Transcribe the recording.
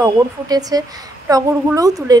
টগর ফুটেছে, টগরগুলোও তুলে।